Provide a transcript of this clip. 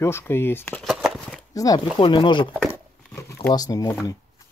Пешка есть. Не знаю, прикольный ножик. Классный, модный.